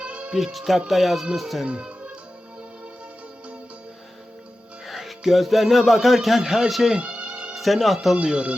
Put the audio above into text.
Bir kitapta yazmışsın. Gözlerine bakarken her şey seni hatırlıyorum.